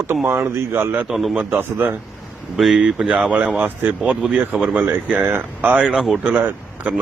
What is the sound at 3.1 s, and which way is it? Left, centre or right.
Speech, right.